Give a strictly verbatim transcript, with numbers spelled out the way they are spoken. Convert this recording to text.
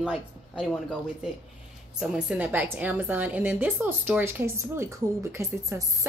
Like, I didn't want to go with it. So I'm gonna send that back to Amazon. And then this little storage case is really cool because it's a